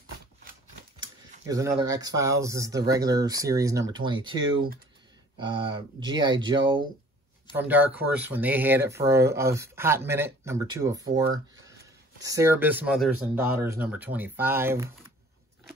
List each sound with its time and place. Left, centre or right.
0.9 s speech: centre